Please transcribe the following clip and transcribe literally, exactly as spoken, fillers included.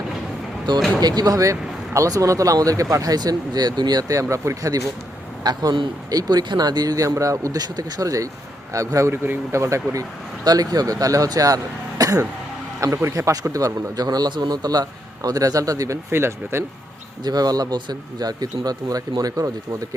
তো ঠিক একইভাবে আল্লাহ সুবহানাহু ওয়া তাআলা আমাদেরকে পাঠাইছেন যে দুনিয়াতে আমরা পরীক্ষা দিব। এখন এই পরীক্ষা না দিয়ে যদি আমরা উদ্দেশ্য থেকে সরে যাই, ঘোরাঘুরি করি, উল্টাপাল্টা করি, তাহলে কী হবে? তাহলে হচ্ছে আর আমরা পরীক্ষায় পাশ করতে পারবো না। যখন আল্লাহ সুবহানাহু ওয়া তাআলা আমাদের রেজাল্টটা দিবেন, ফেল আসবে, তাই না? যেভাবে আল্লাহ বলছেন যে আর কি তোমরা তোমরা কি মনে করো যে তোমাদেরকে